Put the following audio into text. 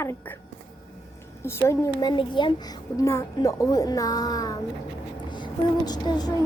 І сьогодні в мене є одна новина. Вибачте, що